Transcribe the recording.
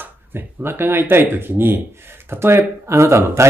ね、お腹が痛い時に、たとえあなたの大